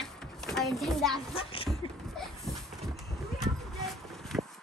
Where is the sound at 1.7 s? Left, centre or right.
Centre.